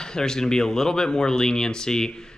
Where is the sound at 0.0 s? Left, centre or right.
Centre.